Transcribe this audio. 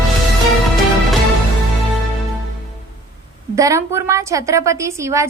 ધરમપુરમાં Chhatrapati Shivaji.